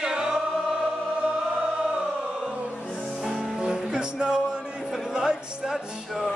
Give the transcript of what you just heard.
'Cause no one even likes that show.